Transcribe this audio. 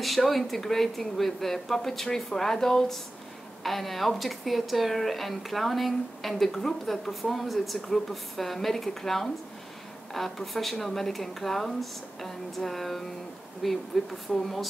Show integrating with puppetry for adults and object theater and clowning, and the group that performs, it's a group of medical clowns, professional medical clowns, and we perform also.